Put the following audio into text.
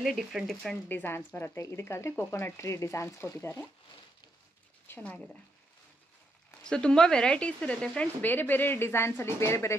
ಇಲ್ಲಿ different different designs ಬರುತ್ತೆ. ಇದಕ್ಕಾದರೆ coconut tree designs ಕೊಟ್ಟಿದ್ದಾರೆ, ಚೆನ್ನಾಗಿದೆ. ಸೊ ತುಂಬ ವೆರೈಟೀಸ್ ಇರುತ್ತೆ ಫ್ರೆಂಡ್ಸ್, ಬೇರೆ ಬೇರೆ ಡಿಸೈನ್ಸಲ್ಲಿ ಬೇರೆ ಬೇರೆ.